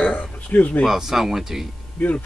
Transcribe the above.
Excuse me. Well, some went to Beautiful.